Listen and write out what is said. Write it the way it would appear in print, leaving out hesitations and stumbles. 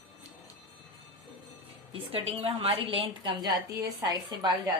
इस कटिंग में हमारी लेंथ कम जाती है, साइड से बाल जाते।